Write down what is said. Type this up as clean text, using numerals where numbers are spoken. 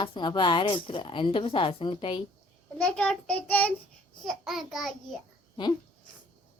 അപ്പൊ ആരാ എത്ര എന്താ ശ്വാസം കിട്ടായി? തൊട്ടിട്ട്. ഏ?